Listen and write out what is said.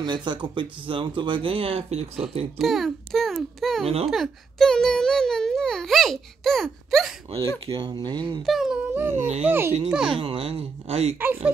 Nessa competição tu vai ganhar, filha, que só tem tu. Não é não? Hey, Olha aqui, ó. Nem tem ninguém online. Aí,